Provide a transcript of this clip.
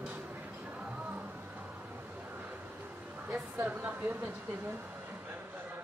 Yes, sir, buna pure vegetarian.